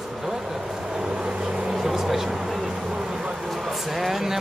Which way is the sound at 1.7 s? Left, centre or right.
Centre.